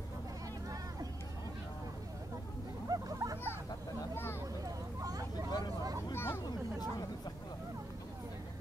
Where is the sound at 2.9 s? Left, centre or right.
Right.